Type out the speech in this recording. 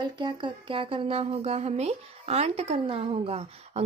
क्या करना होगा? हमें आंट करना होगा।